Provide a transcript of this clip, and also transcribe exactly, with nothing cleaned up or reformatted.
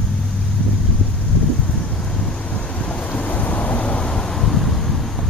(no speech)